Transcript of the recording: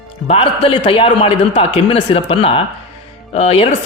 ಭಾರತದಲ್ಲಿ ತಯಾರು ಮಾಡಿದಂಥ ಕೆಮ್ಮಿನ ಸಿರಪ್ಪನ್ನು.